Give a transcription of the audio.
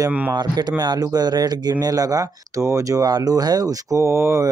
Market में आलू का रेट गिरने लगा तो जो आलू है उसको।